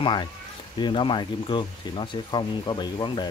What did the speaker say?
Mài, riêng đá mài kim cương thì nó sẽ không có bị vấn đề.